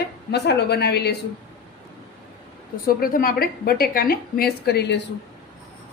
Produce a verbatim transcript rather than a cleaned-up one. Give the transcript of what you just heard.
મસાલો બનાવી લેશું. તો સૌપ્રથમ આપણે બટેકાને મેશ કરી લેશું.